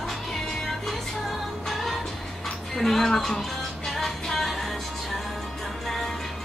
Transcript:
วันนี้น่ารักเนาะ